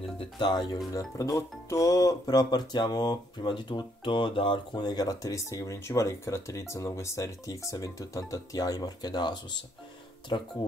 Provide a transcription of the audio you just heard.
Nel dettaglio il prodotto, però partiamo prima di tutto da alcune caratteristiche principali che caratterizzano questa RTX 2080 Ti marchiata Asus, tra cui